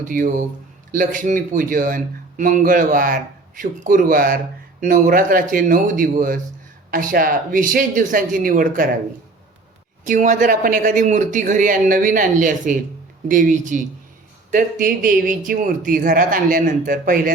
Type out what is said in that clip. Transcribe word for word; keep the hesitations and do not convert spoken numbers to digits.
योग, लक्ष्मीपूजन, मंगळवार, शुक्रवार, नवरात्राचे नऊ दिवस अशा विशेष दिवसांची निवड करावी. किंवा जर आपण एखादी मूर्ती घरी आण नवीन आणली असेल देवीची, तर ती देवीची मूर्ती घरात आणल्यानंतर पहिल्या.